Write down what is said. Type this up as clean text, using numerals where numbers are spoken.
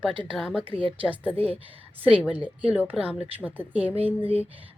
పాటి drama create చేస్తుంది శ్రీవల్లి. ఈ లోపు రామలక్ష్మి వస్తుంది. ఏమైంది?